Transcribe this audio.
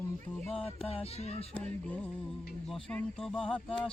বসন্ত বাতাসে সই গো, বসন্ত বাতাস।